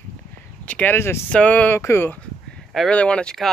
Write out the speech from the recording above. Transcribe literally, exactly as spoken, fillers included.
Cicadas are so cool. I really want a cicada.